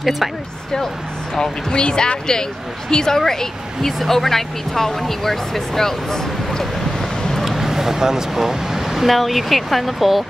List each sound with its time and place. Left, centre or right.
1.4 s speech: left
7.4 s speech: centre